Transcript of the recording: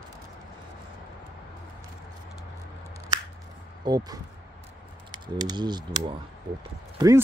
Оп. И вот здесь два. Оп. В принципе,